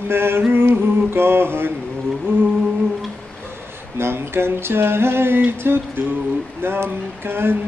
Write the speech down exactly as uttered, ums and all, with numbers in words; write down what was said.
แม่รู้ก่อนหมู่ นำกันใจ ทึกดูนำกัน.